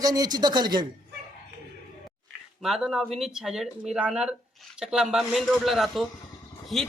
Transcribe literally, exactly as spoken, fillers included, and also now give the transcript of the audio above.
याची दखल घ्यावी. माझं नाव विनीत छाजेड, मी राहणार चकलांबा मेन रोडला राहतो. ही.